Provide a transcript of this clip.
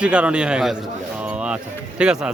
কারণে হয়ে গেছে। ও আচ্ছা, ঠিক আছে।